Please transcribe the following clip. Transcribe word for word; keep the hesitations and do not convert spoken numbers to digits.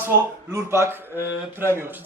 Masło Lurpak y, Premium.